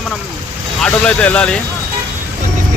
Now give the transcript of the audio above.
మనం ఆటోలో అయితే వెళ్ళాలి.